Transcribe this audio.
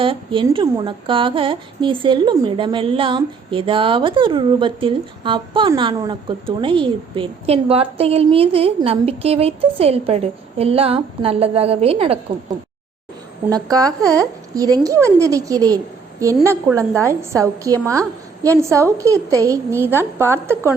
என்றும் உனக்காக நீ செல்லும் இடமெல்லாம் ஏதாவது ஒரு ரூபத்தில் அப்பா நான் உனக்கு துணை இருப்பேன். என் வார்த்தைகள் மீது நம்பிக்கை வைத்து செயல்படு, எல்லாம் நல்லதாகவே நடக்கும். உனக்காக இறங்கி வந்திருக்கிறேன். என்ன குழந்தாய், சௌக்கியமா? என் சௌக்கியத்தை நீதான் பார்த்து.